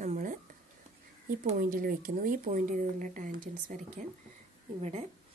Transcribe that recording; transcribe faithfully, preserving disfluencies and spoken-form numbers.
നമ്മൾ ഈ പോയിന്റിൽ വെക്കുന്നു. ഈ പോയിന്റിലുള്ള ടാൻജൻസ് വരയ്ക്കാൻ ഇവിടെ.